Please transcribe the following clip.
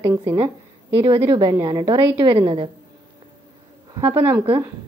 കട്ടിങ്സിന് 20 രൂപ തന്നെയാണ് കേട്ടോ റേറ്റ് വരുന്നത്. അപ്പോൾ നമുക്ക്